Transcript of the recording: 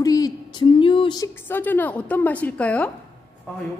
우리 증류식 소주는 어떤 맛일까요? 아,